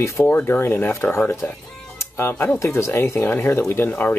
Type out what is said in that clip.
Before, during, and after a heart attack. I don't think there's anything on here that we didn't already.